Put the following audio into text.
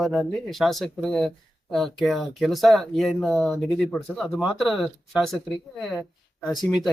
ನಲ್ಲಿ ಶಾಸಕರ ಕೆಲಸ ಏನು ನಿಗದಿಪಡಿಸೋದು, ಅದು ಮಾತ್ರ ಶಾಸಕರಿಗೆ ಸೀಮಿತ.